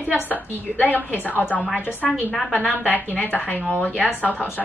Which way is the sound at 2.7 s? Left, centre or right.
Left.